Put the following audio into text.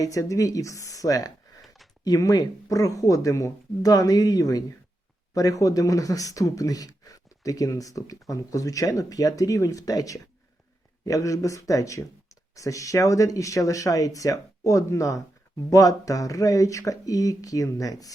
Дві і все. І ми проходимо даний рівень. Переходимо на наступний. Такий на наступний. А ну-ка, звичайно, п'ятий рівень, втеча. Як же ж без втечі? Все, ще один, і ще лишається одна батареєчка, і кінець.